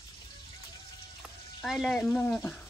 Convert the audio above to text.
अहिले मुङ।